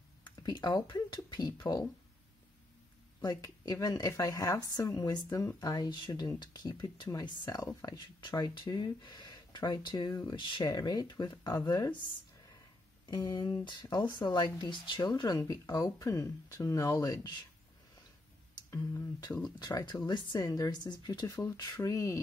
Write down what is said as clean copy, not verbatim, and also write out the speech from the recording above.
Be open to people. Like, even if I have some wisdom, I shouldn't keep it to myself. I should try to share it with others. And also, like these children, be open to knowledge. To try to listen. There's this beautiful tree.